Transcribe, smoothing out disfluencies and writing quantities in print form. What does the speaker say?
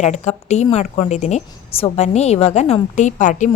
2 cup tea ಮಾಡ್ಕೊಂಡಿದ್ದೀನಿ. So ಬನ್ನಿ, ಇವಾಗ ನಮ್ಮ ಟೀ ಪಾರ್ಟಿ.